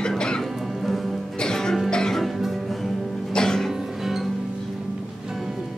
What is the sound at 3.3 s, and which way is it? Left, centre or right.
Music, centre.